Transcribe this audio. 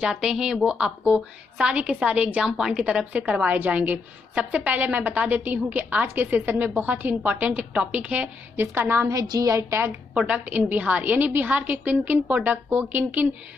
जाते हैं वो आपको सारे के सारे एग्जाम पॉइंट की तरफ से करवाए जाएंगे। सबसे पहले मैं बता देती हूँ कि आज के सेशन में बहुत ही इंपॉर्टेंट एक टॉपिक है जिसका नाम है GI tag product in Bihar, यानी बिहार के किन किन प्रोडक्ट को किन किन